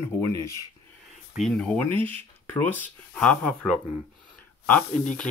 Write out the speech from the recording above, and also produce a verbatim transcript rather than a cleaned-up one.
Honig. Bienenhonig plus Haferflocken. Ab in die